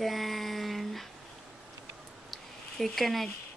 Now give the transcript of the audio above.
Then you're gonna